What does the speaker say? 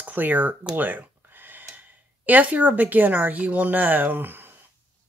Clear glue. If you're a beginner, you will know.